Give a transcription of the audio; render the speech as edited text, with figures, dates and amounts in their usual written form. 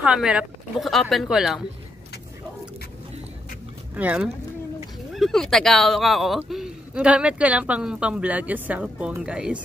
Camera, open ko lang. Ayan. Tagawak ako. Ang gamit ko lang pang vlog is cellphone, guys.